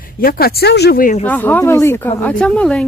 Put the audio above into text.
Яка ця вже виросла? Ага, Дивись, велика, а ця маленька.